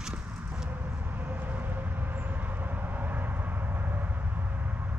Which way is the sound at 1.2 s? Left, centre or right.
Right.